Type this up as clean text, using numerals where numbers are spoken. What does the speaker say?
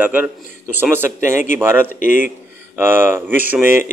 मिलाकर। तो समझ सकते हैं कि भारत एक विश्व में।